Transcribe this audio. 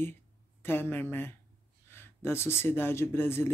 Temerman, da Sociedade Brasileira.